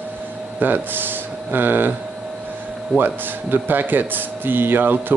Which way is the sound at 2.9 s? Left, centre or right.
Right.